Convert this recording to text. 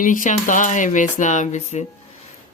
Melikşah daha hevesli abisi.